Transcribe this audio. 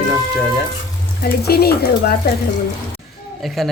নষ্ট হয়ে যায়। খালি চিনি খাইবো, ভাত আর খাইবো না। এখানে।